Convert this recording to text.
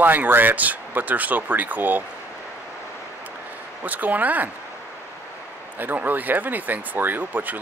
Flying rats, but they're still pretty cool. What's going on? I don't really have anything for you, but you